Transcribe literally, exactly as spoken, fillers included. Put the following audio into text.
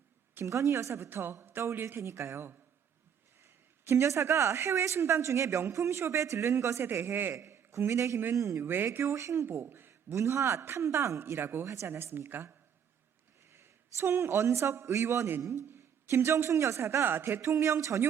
김건희 여사부터 떠올릴 테니까요. 김 여사가 해외 순방 중에 명품숍에 들른 것에 대해 국민의힘은 외교 행보, 문화 탐방이라고 하지 않았습니까? 송언석 의원은 김정숙 여사가 대통령 전용